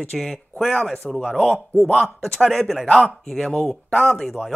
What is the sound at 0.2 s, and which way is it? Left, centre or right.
Speech, centre.